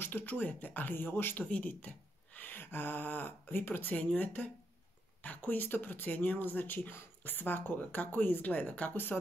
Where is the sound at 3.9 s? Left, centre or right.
Left.